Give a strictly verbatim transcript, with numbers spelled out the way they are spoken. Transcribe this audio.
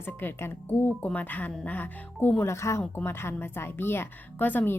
จะเกิดการกู้กรมธรรม์นะคะ กู้มูลค่าของกรมธรรม์มาจ่ายเบี้ย ก็จะมี